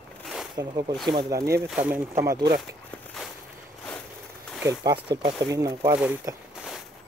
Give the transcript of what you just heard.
Está mejor por encima de la nieve, también está más dura que el pasto. El pasto bien aguado ahorita.